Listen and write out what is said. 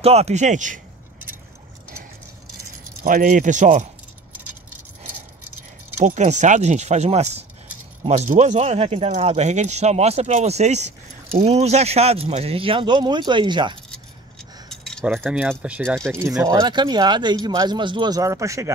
Top, gente. Olha aí, pessoal. Um pouco cansado, gente. Faz umas 2 horas já que tá na água. A gente só mostra pra vocês os achados, mas a gente já andou muito aí já. Fora a caminhada pra chegar até aqui, né, pai? E fora a caminhada aí de mais umas 2 horas pra chegar.